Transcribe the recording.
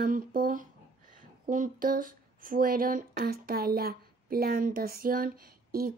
Campo. Juntos fueron hasta la plantación y.